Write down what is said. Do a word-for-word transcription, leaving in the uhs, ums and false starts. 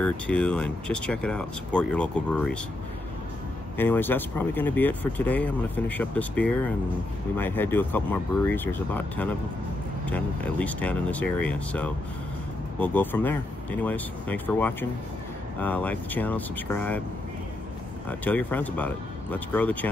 Or two and just check it out. Support your local breweries. Anyways, that's probably gonna be it for today. I'm gonna finish up this beer and we might head to a couple more breweries. There's about ten of them, ten, at least ten in this area. So we'll go from there. Anyways, thanks for watching. Uh, like the channel, subscribe, uh, tell your friends about it. Let's grow the channel.